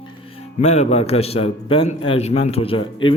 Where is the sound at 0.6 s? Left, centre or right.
Left.